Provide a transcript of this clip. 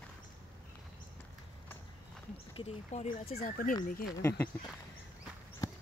के अरे, परेवा चाहिँ जहाँ पनि हुने के।